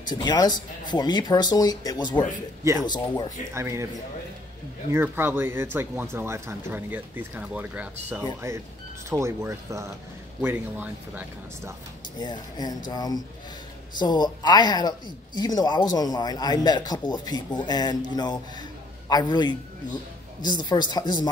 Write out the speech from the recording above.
To be honest, for me personally, it was worth it. It was all worth it. I mean, if you're probably, it's like once in a lifetime trying to get these kind of autographs, so it's totally worth waiting in line for that kind of stuff. Yeah, and so I had, even though I was online, I met a couple of people, and you know, I really, this is the first time, this is my